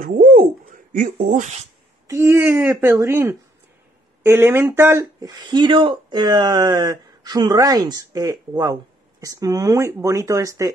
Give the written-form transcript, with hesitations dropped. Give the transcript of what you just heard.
Y hostia, Pedrín. Elemental Hero Sunrise. Wow. Es muy bonito este.